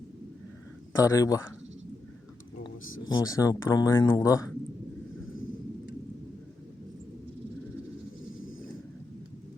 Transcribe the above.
Та риба. Ось. Ось він промайнув, да?